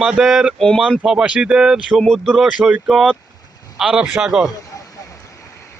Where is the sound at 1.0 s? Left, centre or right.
Centre.